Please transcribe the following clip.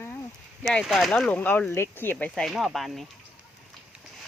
ยายต่อยแล้วหลงเอาเหล็กขีบไปใส่นอกบ้านนี่